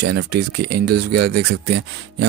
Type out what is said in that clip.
NFTs के angels वगैरह देख सकते हैं। यहाँ।